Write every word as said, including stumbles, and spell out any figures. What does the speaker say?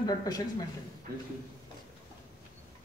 Blood pressure is maintained. Thank you.